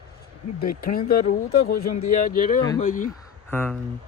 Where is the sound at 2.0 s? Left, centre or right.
Left.